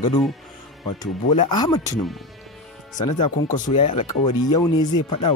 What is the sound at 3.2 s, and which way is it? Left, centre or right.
Speech, centre.